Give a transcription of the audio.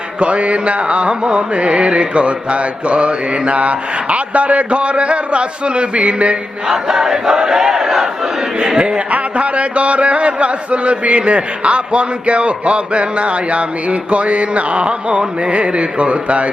কয় না মনের কথা কয় না। আধার ঘরে রাসুল বিনে, হে আধার ঘরে রাসুল বিনে আপন কেউ হবে না। আমি কই না মনের কথা।